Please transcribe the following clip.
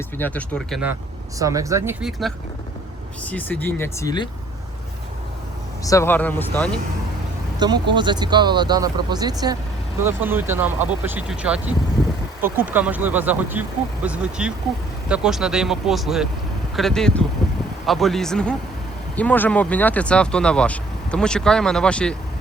Підняти шторки на самих задніх вікнах. Всі сидіння цілі. Все в гарному стані. Тому, кого зацікавила дана пропозиція, телефонуйте нам або пишіть у чаті. Покупка можлива за готівку, безготівку. Також надаємо послуги кредиту або лізингу. І можемо обміняти це авто на ваше. Тому чекаємо на ваші.